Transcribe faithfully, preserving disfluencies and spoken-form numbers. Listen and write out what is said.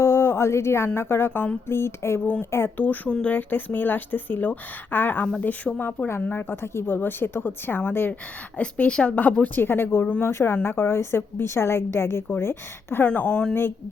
Already রান্না করা complete এবং এত সুন্দর একটা স্মেল আসতেছিল। আর আমাদের সোমা আপু রান্নার কথা কি বলবো, সে তো হচ্ছে আমাদের স্পেশাল বাবুর্চি। এখানে গরুর মাংস রান্না করা হয়েছে বিশাল এক ড্যাগে করে, কারণ অনেক।